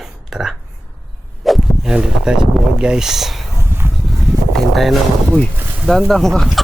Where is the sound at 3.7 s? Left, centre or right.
Right.